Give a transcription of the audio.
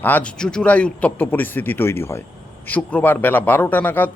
আজ চুঁচুড়ায় উত্তপ্ত পরিস্থিতি তৈরি হয়। শুক্রবার বেলা 12টা নাগাদ।